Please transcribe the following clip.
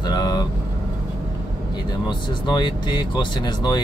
Zdrav. Idemo se znojiti, ko se ne znoji.